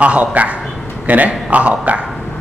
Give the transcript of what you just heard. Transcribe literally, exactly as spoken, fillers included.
អស់ឱកាសឃើញទេអស់ឱកាស។